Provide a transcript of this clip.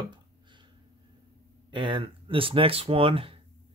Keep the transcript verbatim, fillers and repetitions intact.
And this next one.